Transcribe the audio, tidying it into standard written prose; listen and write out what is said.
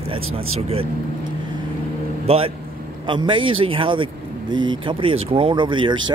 That's not so good. But amazing how the company has grown over the years.